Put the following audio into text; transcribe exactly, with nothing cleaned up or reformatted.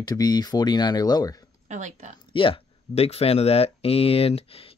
To be forty-nine or lower. I like that. Yeah, big fan of that. And